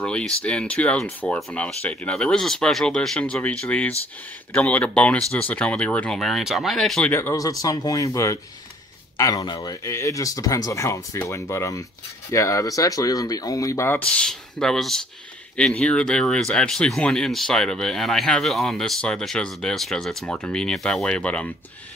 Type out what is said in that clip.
Released in 2004, if I'm not mistaken. Now, there is a special editions of each of these. They come with like a bonus disc that come with the original variants. I might actually get those at some point, but I don't know. It just depends on how I'm feeling. But yeah, this actually isn't the only box that was in here. There is actually one inside of it, and I have it on this side that shows the disc because it's more convenient that way. But